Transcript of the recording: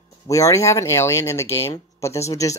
We already have an alien in the game, but this would just